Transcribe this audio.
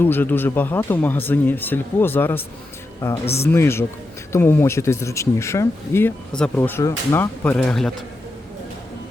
Дуже-дуже багато в магазині Сільпо зараз знижок. Тому вмочитесь зручніше і запрошую на перегляд.